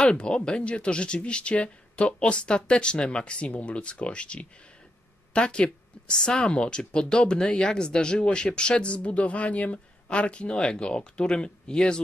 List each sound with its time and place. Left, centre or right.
0.0 s speech: centre